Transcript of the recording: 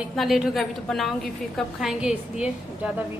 इतना लेट हो गया, अभी तो बनाऊंगी फिर कब खाएंगे, इसलिए ज़्यादा भी।